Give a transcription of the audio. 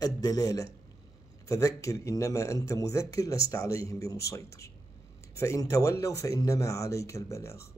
الدلالة. فذكر إنما أنت مذكر لست عليهم بمسيطر، فإن تولوا فإنما عليك البلاغ.